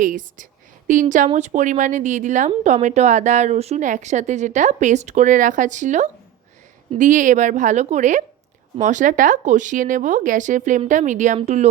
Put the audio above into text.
Paste. 3 চামচ পরিমাণে দিয়ে দিলাম টমেটো, আদা আর রসুন একসাথে যেটা পেস্ট করে রাখা ছিল। দিয়ে এবার ভালো করে মশলাটা কষিয়ে নেব। গ্যাসের ফ্লেমটা medium to low.